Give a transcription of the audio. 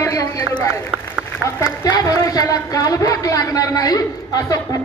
घेऊन गेलेलो आहे. आता त्या भरोशाला गालबोट लागणार नाही असं.